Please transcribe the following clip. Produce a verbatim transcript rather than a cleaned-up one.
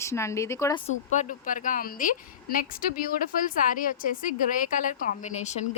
అండి. ఇది కూడా సూపర్ డూపర్గా ఉంది. నెక్స్ట్ బ్యూటిఫుల్ శారీ వచ్చేసి grey colour combination.